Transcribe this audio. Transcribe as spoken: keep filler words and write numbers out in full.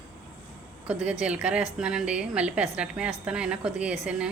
కొద్దిగా జీలకర్ర వేస్తున్నానండి. మళ్ళీ పెసరట్టు వేస్తాను, అయినా కొద్దిగా వేసాను.